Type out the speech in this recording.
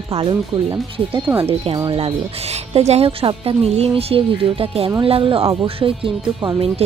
পালন করলাম, সেটা তোমাদের কেমন লাগলো? তো যাই হোক, সবটা মিলিয়ে মিশিয়ে ভিডিওটা কেমন লাগলো অবশ্যই কিন্তু কমেন্টে।